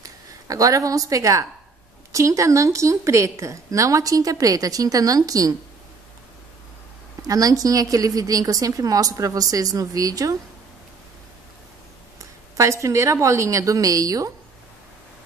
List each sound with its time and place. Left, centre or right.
0.0 s a woman's voice: right
7.2 s a woman's voice: right
12.2 s speech: right